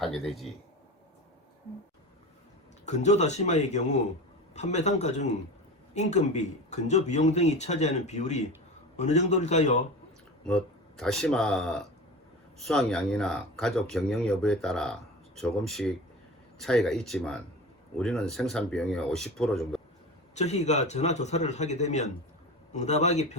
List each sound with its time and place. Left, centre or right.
0.0 s speech: centre
2.8 s speech: left
10.4 s speech: centre
20.3 s speech: left